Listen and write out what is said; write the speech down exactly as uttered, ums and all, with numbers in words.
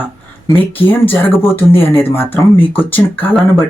మీకేం జరగబోతుంది అనేది మాత్రం మీకు వచ్చిన కలను బట్టి.